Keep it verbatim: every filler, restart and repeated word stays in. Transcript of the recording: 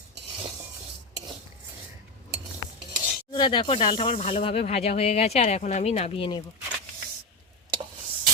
বন্ধুরা দেখো, ডালটা আমার ভালোভাবে ভাজা হয়ে গেছে, আর এখন আমি নামিয়ে নেব।